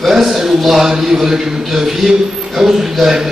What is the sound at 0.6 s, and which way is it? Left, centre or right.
A man's voice, centre.